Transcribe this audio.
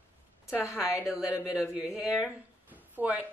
to hide a little bit of your hair. For